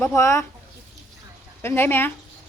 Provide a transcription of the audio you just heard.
บ่พอ เป็นไงแม่?